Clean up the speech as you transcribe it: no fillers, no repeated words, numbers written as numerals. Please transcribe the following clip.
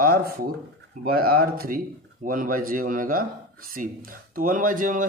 R4 by R3 1 by j omega C। तो 1 by J omega.